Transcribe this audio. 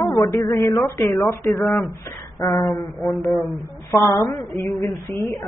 What is a hayloft? Hayloft is a on the farm you will see